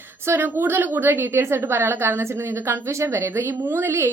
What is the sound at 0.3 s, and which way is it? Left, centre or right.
A woman's voice, right.